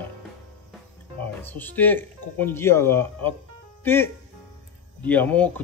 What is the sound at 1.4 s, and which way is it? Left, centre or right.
Speech, centre.